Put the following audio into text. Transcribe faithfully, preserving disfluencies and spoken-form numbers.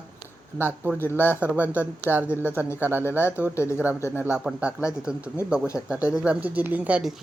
नागपूर जिल्हा, या सर्वांचा चार जिल्ह्याचा निकाल आलेला आहे. तो टेलिग्राम चॅनलला आपण टाकला आहे, तिथून तुम्ही बघू शकता. टेलिग्रामची जी लिंक आहे.